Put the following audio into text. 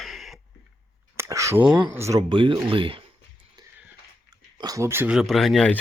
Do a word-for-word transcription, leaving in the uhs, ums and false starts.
Що зробили? Хлопці вже приганяють.